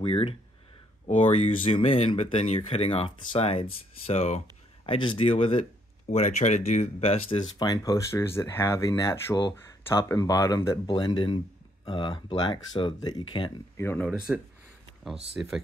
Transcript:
Weird. Or you zoom in, but then you're cutting off the sides. So I just deal with it. What I try to do best is find posters that have a natural top and bottom that blend in black so that you don't notice it. I'll see if I